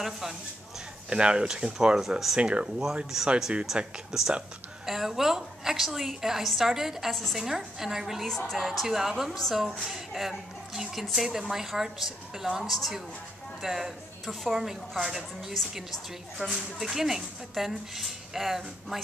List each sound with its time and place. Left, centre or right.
1.1 s speech: centre
2.0 s a woman's voice: centre
2.4 s a woman's voice: centre
8.3 s a woman's voice: centre